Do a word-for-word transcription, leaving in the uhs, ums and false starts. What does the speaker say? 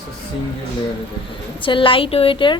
Single লেয়ারের ভেতরে। আচ্ছা, লাইট ওয়েটের।